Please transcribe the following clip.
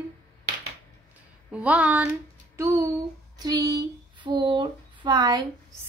1 2 3 4 5.